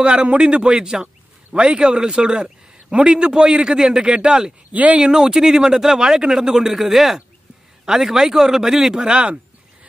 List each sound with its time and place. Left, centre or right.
0.0 s a man's voice: right; by 6.7 s centre
6.7 s speech: centre
8.9 s a man's voice: right